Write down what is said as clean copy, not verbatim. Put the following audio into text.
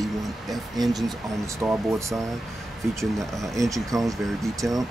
B1F engines on the starboard side, featuring the engine cones, very detailed.